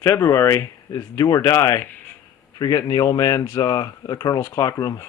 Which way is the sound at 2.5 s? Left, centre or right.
Left.